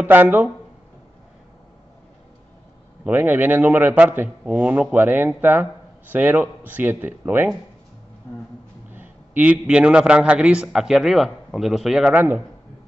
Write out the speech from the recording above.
Rotando. ¿Lo ven? Ahí viene el número de parte. 14007. ¿Lo ven? Y viene una franja gris aquí arriba, donde lo estoy agarrando.